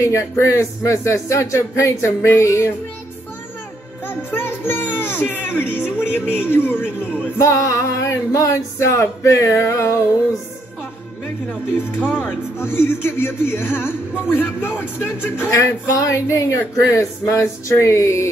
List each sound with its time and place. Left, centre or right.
0.0 s speech: left
4.0 s speech: left
5.8 s music: centre
6.4 s speech: left
7.3 s speech: left
8.7 s speech: left
12.0 s music: centre
12.5 s speech: left
15.5 s speech: left